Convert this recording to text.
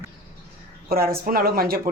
ஒரு அரை ஸ்பூன் அளவு மஞ்சள் பொடி.